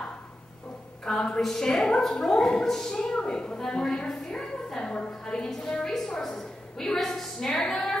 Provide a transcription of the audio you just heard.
Can't we share? What's wrong with sharing? Well, then we're interfering with them. We're cutting into their resources. We risk snaring them in our